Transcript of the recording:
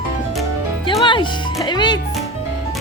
Yavaş. Evet.